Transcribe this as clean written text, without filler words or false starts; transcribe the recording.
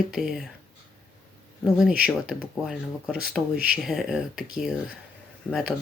Ну, винищувати буквально, використовуючи такі методи.